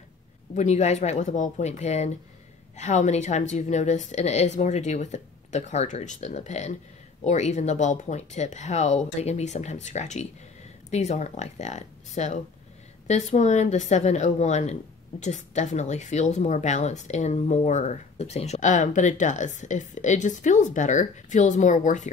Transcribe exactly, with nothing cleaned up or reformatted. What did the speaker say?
When you guys write with a ballpoint pen, how many times you've noticed, and it is more to do with the, the cartridge than the pen, or even the ballpoint tip, how they can be sometimes scratchy. These aren't like that. So this one, the seven oh one, just definitely feels more balanced and more substantial. Um, but it does. If it just feels better, feels more worth your